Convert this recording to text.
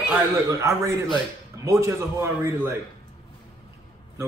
All right, look, I rated like mochi as a whole. I rated like no.